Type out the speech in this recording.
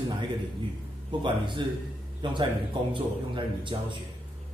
哪一个领域，不管你是用在你的工作，用在你的教学。